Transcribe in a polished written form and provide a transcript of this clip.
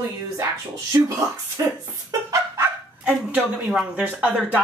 Use actual shoe boxes. And don't get me wrong, there's other